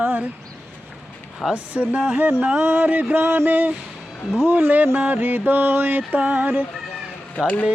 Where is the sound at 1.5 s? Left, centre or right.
Right.